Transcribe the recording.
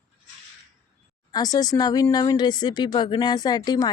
असंच नवीन नवीन रेसिपी बघण्यासाठी.